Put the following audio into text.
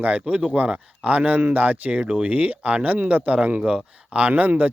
आहे, तोही दुखवाना. आनंदाचे डोही आनंद तरंग, आनंद.